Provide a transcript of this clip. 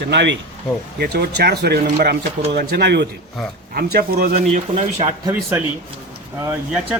नावे. हो. याच्यावर चार सर्वे नंबर आमच्या पूर्वजांच्या नावे होते. आमच्या पूर्वजांनी 1928 साली याच्या.